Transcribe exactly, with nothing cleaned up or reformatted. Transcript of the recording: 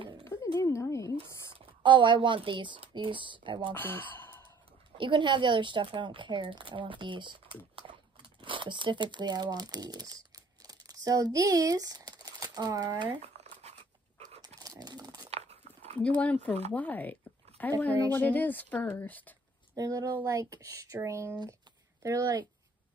Put it in nice. Oh, I want these. These, I want these. You can have the other stuff. I don't care. I want these. Specifically, I want these. So these are You want them for what? I want to know what it is first. They're little, like, string. They're like